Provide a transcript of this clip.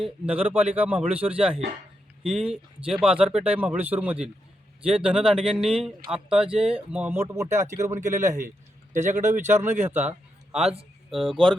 नगरपालिका महाबळेश्वर जी आहे, ही जे बाजारपेठ आहे महाबळेश्वरमधील, जे धनदांडग्यांनी आत्ता जे मोठमोठे अतिक्रमण केलेले आहे, त्याच्याकडे विचार न घेता आज.